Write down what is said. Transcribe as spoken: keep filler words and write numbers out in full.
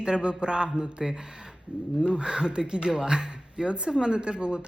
Треба прагнути. Ну, такі діла. І оце в мене теж було.